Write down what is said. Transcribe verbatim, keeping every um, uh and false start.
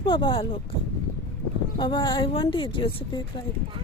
Baba, look. Baba, I wanted you speak like.